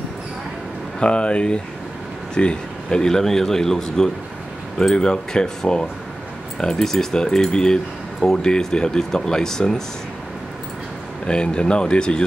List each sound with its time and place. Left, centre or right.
0.9 s speech: left
11.2 s speech: centre